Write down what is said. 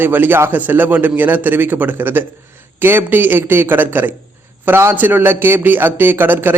வழியாக செல்ல வேண்டும் என தெரிவிக்கப்படுகிறது. கேப் டி எக்டே கடற்கரை. பிரான்சில் உள்ள கேப் டி அக்டே கடற்கரை.